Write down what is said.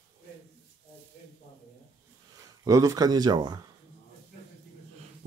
Lodówka nie działa.